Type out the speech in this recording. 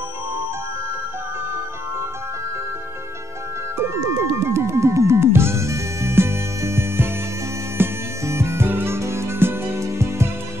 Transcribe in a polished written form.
(no speech)